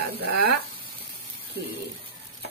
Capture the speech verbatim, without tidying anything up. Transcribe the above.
Agak. Okey.